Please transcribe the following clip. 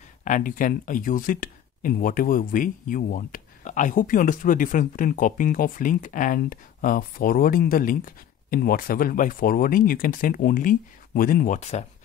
and you can use it in whatever way you want. I hope you understood the difference between copying of link and forwarding the link in WhatsApp. Well, by forwarding, you can send only within WhatsApp.